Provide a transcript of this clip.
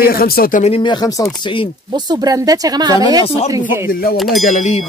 185، 195. بصوا براندات يا جماعة، عبايات وترنجات. بفضل الله والله جلاليب.